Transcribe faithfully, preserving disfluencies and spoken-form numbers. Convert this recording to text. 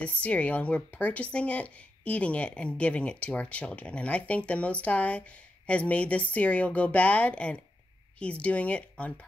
This cereal, and we're purchasing it, eating it, and giving it to our children. And I think the Most High has made this cereal go bad, and he's doing it on purpose.